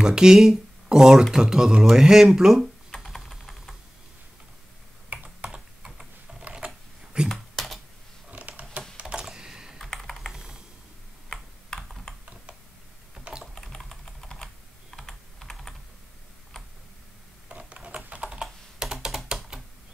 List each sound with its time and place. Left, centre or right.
0.0 s speech: centre
3.0 s typing: centre
5.1 s computer keyboard: right
6.6 s typing: right
7.2 s computer keyboard: centre
8.3 s a sound: right
9.2 s typing: centre
9.8 s computer keyboard: centre
13.3 s typing: right
13.6 s computer keyboard: centre
17.5 s a sound: right
18.3 s computer keyboard: centre
19.0 s typing: centre